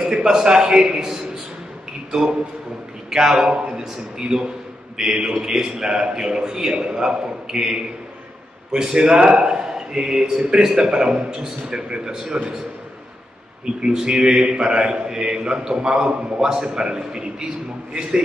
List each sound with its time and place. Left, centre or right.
0.0 s a man's voice: centre
3.1 s a man's voice: centre
3.4 s a man's voice: right
8.7 s a man's voice: centre
13.8 s a man's voice: right